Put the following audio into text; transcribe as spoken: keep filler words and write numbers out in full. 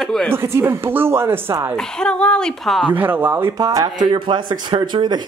Look, it's even blue on the side. I had a lollipop. You had a lollipop? After your plastic surgery, they